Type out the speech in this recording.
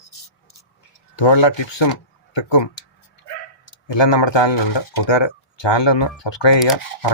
ഇതുപോലുള്ള ടിപ്സും ട്രിക്കും എല്ലാം നമ്മുടെ ചാനലിലുണ്ട്. കൂട്ടുകാർ ചാനലൊന്ന് സബ്സ്ക്രൈബ് ചെയ്യാൻ.